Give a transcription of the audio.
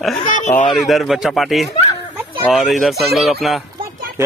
और इधर बच्चा पार्टी, और इधर सब लोग अपना।